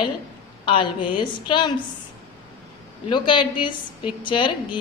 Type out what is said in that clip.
Always trumps. Look at this picture.